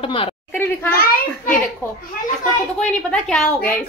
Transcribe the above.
मार कर दिखा। ये देखो, इसको खुद को ही नहीं पता क्या हो गया।